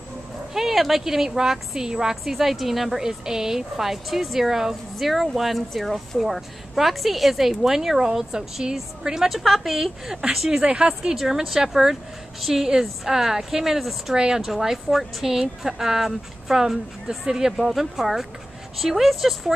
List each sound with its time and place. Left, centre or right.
0.6 s a woman's voice: centre
4.9 s a woman's voice: centre
10.6 s speech: right
11.1 s a woman's voice: centre
14.1 s speech: centre
14.4 s a woman's voice: centre